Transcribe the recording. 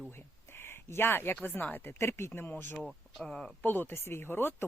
Я, як ви знаєте, терпіть не можу полоти свій город.